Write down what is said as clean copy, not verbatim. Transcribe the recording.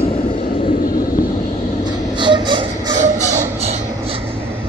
(no speech)